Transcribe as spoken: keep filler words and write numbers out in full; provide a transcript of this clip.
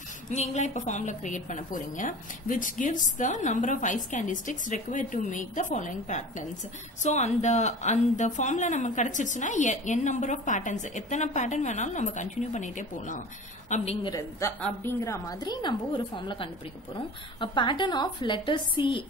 நீங்களா இப்போ formula create பண்ண போறீங்க, which gives the number of ice candy sticks required to make the following patterns. So அந்த அந்த ஃபார்முலா நம்ம கிடைச்சிருச்சுன்னா என் number of patterns, எத்தனை பேட்டர்ன் வேணாலும் நம்ம கண்டினியூ பண்ணிட்டே போகலாம் அப்படிங்கிறது அப்படிங்கிற மாதிரி நம்ம ஒரு ஃபார்முலா கண்டுபிடிக்க போறோம். A pattern of letter C.